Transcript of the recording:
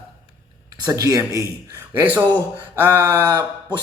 GMA. Okay, so